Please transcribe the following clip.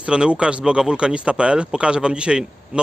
Strony Łukasz z bloga wulkanista.pl. Pokażę Wam dzisiaj